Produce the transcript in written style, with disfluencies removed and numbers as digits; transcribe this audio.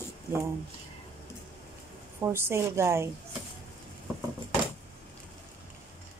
Yan. For sale, guys.